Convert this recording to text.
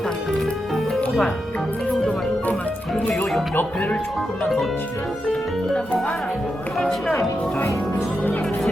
요거만, 이 정도만, 요거만. 그리고 요 옆에를 조금만 더 칠해. 칠해.